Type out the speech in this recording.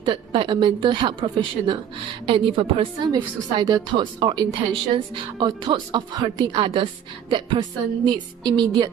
By a mental health professional. And if a person with suicidal thoughts or intentions or thoughts of hurting others, that person needs immediate